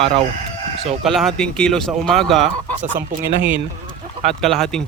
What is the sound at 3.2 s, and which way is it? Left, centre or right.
Speech, centre.